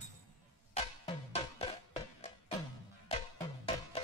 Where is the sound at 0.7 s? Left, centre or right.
Centre.